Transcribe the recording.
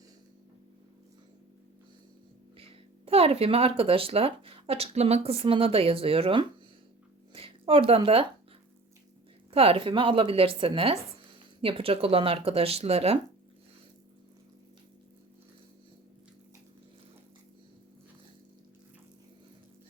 Tarifimi arkadaşlar açıklama kısmına da yazıyorum. Oradan da tarifimi alabilirsiniz. Yapacak olan arkadaşlarım.